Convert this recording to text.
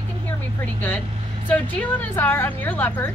You can hear me pretty good. So Jeland is our Amur leopard.